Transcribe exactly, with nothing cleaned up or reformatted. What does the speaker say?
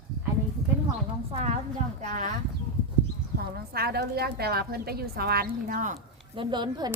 อันนี้คือเป็นห้องน้องสาวพี่น้องจ้า ห้องน้องสาวดาวเรื่องแต่ว่าเพิ่นไปอยู่สวรรค์พี่น้องโดนๆเพิ่น.